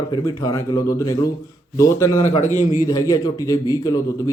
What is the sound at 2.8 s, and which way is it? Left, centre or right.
Speech, centre.